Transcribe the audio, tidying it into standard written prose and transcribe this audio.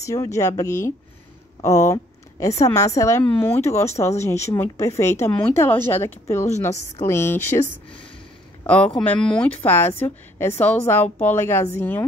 De abrir, ó. Essa massa, ela é muito gostosa, gente, muito perfeita, muito elogiada aqui pelos nossos clientes. Ó, como é muito fácil, é só usar o polegarzinho.